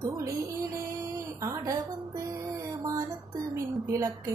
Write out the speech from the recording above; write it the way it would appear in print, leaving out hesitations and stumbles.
தூளியிலே ஆட வந்து மானத்து மின் விளக்கை.